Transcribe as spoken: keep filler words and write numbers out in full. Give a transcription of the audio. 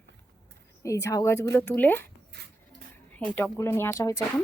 এই ঝাউ গাছগুলো তুলে এই টবগুলো নিয়ে আসা হয়েছে এখন।